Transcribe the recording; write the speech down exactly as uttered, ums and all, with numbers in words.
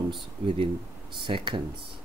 Within seconds.